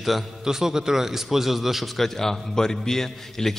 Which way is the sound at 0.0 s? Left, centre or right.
Centre.